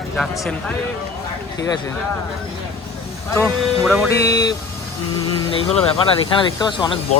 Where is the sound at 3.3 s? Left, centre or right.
Centre.